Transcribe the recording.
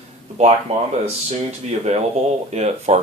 The Black Mamba is soon to be available at Far